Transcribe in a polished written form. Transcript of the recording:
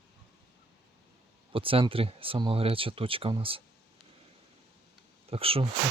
По центрі сама гаряча точка у нас. Так що.